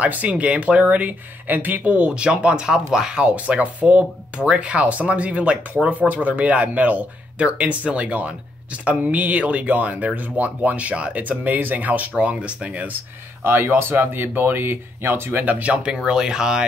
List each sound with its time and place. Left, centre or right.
0.0 s speech: right
13.4 s speech: right
15.4 s speech: right